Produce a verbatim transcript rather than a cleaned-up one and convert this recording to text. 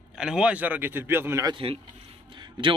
يعني هواي زرقت البيض من عندهن. جو.